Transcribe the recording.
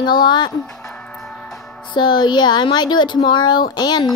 A lot. So yeah, I might do it tomorrow and